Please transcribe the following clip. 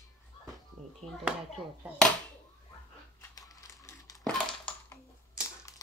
每天都在做蛋。